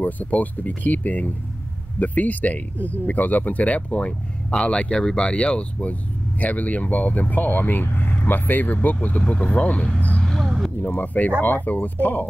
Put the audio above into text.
Were supposed to be keeping the feast days, because up until that point, I, like everybody else, was heavily involved in Paul. I mean, my favorite book was the book of Romans. You know, my favorite author was Paul.